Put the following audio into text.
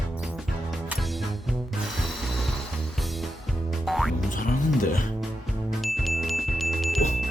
너무 잘하는데.